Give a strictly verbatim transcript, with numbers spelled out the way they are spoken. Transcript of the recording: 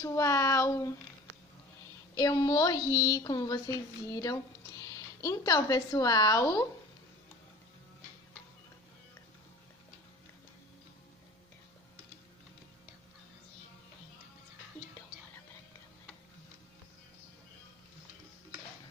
Pessoal, eu morri, como vocês viram. Então, pessoal...